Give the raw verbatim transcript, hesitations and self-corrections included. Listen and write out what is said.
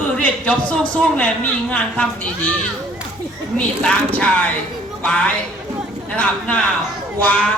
เรียนจบสูงๆและมีงานทำดีๆ มีตังค์ใช้ไป นะครับหน้าว่า